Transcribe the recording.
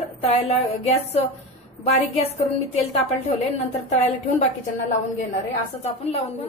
तळायला gas बारीक gas करून मी तेल तापायला ठेवले, नंतर तळायला ठेवून बाकीच्यांना लावून घेणार आहे. असंच आपण लावून घेऊ.